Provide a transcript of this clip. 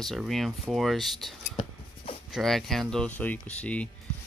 It's a reinforced drag handle, so you can see.